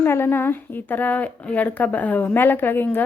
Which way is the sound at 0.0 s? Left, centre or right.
Left.